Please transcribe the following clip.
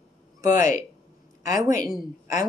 But I went